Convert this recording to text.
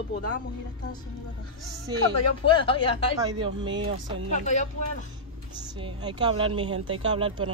Podamos ir a Estados Unidos. Sí. Cuando yo pueda viajar. Ay, Dios mío, señor. Cuando yo pueda. Sí, hay que hablar, mi gente, hay que hablar, pero